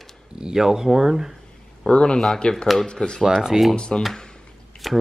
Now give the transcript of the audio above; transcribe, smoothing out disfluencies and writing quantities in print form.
Yellhorn. We're gonna not give codes because Flaaffy wants them.